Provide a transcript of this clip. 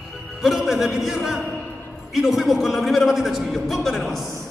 Brotes de mi tierra. Y nos fuimos con la primera patita, chiquillos. Póngale nomás.